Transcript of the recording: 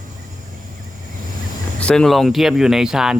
ซึ่งลงเทียบอยู่ในชาน